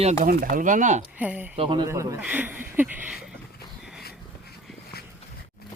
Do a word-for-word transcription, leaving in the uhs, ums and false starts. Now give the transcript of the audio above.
যখন ঢালবা না হ্যাঁ। তখন।